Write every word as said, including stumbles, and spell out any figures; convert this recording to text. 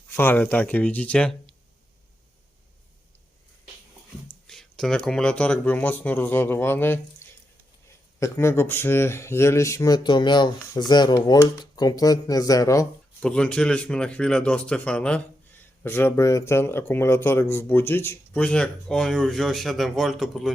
Fale takie, widzicie? Ten akumulatorek był mocno rozładowany. Jak my go przyjęliśmy, to miał zero voltów, kompletnie zero. Podłączyliśmy na chwilę do Stefana, żeby ten akumulatorek wzbudzić. Później jak on już wziął siedem voltów, to podłączyliśmy.